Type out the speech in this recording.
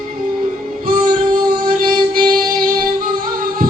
गुरुर्देवो.